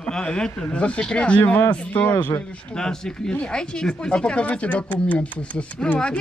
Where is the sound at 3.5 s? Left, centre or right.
Left.